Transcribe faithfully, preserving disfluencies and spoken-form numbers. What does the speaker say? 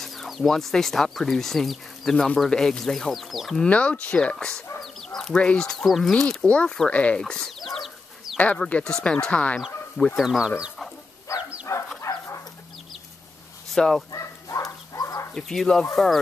Once they stop producing the number of eggs they hope for. No chicks raised for meat or for eggs ever get to spend time with their mother. So, if you love birds,